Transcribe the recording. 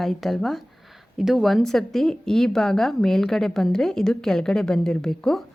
ಆಯ್ತಲ್ವಾ? ಇದು ಒಂದು ಸರ್ತಿ ಈ ಭಾಗ ಮೇಲ್ಗಡೆ ಬಂದರೆ ಇದು ಕೆಳಗಡೆ ಬಂದಿರಬೇಕು.